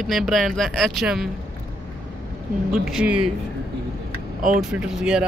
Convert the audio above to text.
कितने ब्रांड्स हैं, HM, Gucci, outfits वगैरह।